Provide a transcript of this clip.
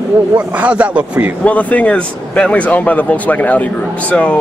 How's that look for you? Well, the thing is, Bentley's owned by the Volkswagen Audi Group, so